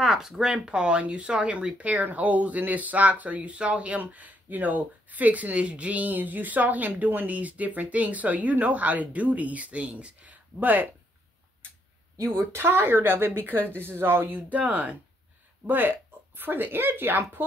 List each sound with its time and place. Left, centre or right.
0.0 s speech: centre; by 10.9 s right
12.5 s speech: right
14.5 s speech: right
15.6 s speech: right